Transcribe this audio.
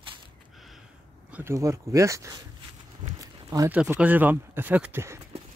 Trochę tych worków jest, ale to pokażę Wam efekty.